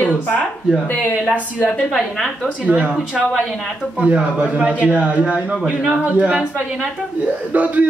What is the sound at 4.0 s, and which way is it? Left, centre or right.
Speech, right.